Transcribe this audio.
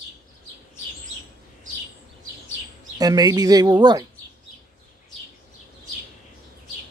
And maybe they were right.